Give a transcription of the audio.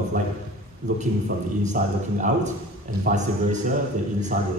Of like looking from the inside, looking out, and vice versa. The inside will